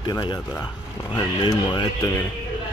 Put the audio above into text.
Tiene allá atrás. No es el mismo este, miren.